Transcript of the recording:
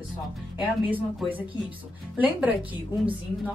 Pessoal, é a mesma coisa que Y. Lembra que umzinho.